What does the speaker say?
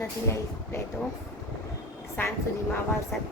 નથી લેતો. સાંજ સુધીમાં વરસાદ.